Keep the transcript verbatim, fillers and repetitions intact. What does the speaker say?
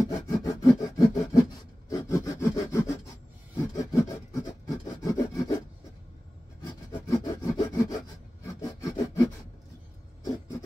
(no speech)